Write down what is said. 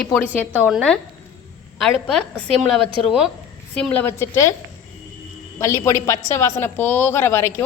பொடி சேர்த்த உடனே அடுப்பை சிம்மில் வச்சுருவோம். சிம்மில் வச்சுட்டு மல்லிப்பொடி பச்சை வாசனை போகிற வரைக்கும்.